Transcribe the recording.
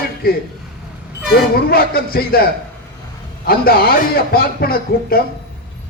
ஒரு உருவாக்கம் செய்த அந்த ஆரிய பார்ப்பன கூட்டம்.